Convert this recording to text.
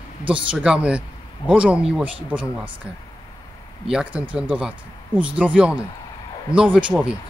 Dostrzegamy Bożą miłość i Bożą łaskę. Jak ten trędowaty, uzdrowiony, nowy człowiek.